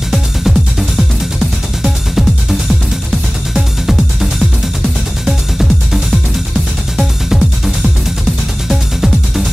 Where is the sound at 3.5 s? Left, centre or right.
Centre.